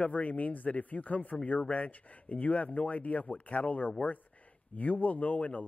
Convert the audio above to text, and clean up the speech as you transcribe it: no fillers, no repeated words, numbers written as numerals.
Discovery means that if you come from your ranch and you have no idea what cattle are worth, you will know in a